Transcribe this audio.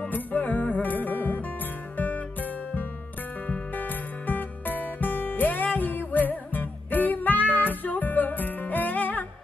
The world. Yeah, he will be my chauffeur. Yeah.